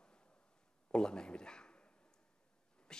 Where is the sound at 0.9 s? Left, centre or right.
Left.